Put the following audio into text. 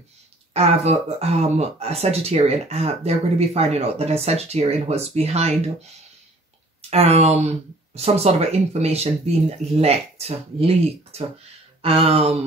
have a Sagittarian. They're going to be finding out that a Sagittarian was behind some sort of information being leaked.